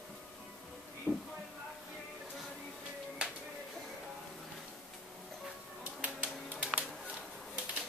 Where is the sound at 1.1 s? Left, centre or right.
Left.